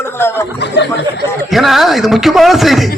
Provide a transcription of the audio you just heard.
ஏன்னா இது முக்கியமான செய்தி.